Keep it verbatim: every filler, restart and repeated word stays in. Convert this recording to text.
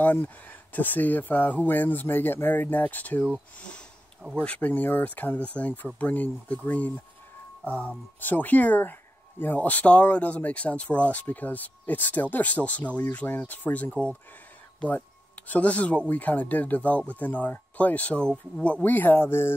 To see if uh, who wins may get married next to worshiping the earth kind of a thing for bringing the green. Um, so here, you know, Ostara doesn't make sense for us because it's still, there's still snow usually and it's freezing cold. But so this is what we kind of did develop within our place. So what we have is